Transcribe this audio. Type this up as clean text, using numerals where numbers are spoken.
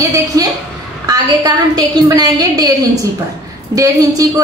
ये देखिए आगे का हम टेकिन बनाएंगे 1.5 इंची पर। 1.5 इंची को।